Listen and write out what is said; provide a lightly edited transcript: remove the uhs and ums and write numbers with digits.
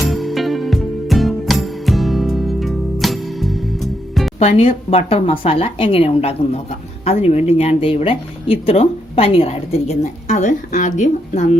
Paneer butter masala എങ്ങനെയാണ് ഉണ്ടാക്കുന്നത് നോക്കാം. അതിനുവേണ്ടി ഞാൻ ദേ ഇവിടെ ഇത്രയും പനീറാണ് എടുത്തിരിക്കുന്നത്. അത് ആദ്യം നന്നായി